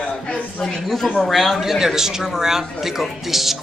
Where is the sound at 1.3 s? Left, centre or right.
Centre.